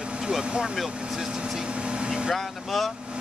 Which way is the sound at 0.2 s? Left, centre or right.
Centre.